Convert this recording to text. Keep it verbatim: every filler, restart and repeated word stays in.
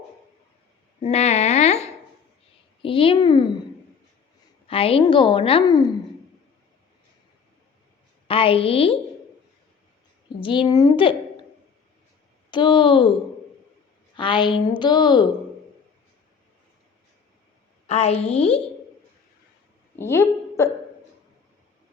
ந இம் ஐங்கோணம். ஐ இந்து து ஐந்து. ஐ இப்.